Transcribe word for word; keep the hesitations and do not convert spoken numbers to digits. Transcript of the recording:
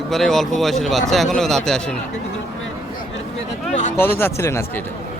একবারে অল্প বয়সের বাচ্চা, এখনো দাঁতে আসেনি। কত চাচ্ছিলেন আজকে এটা?